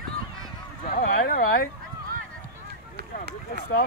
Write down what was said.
All right, all right. Good job, good Good stuff.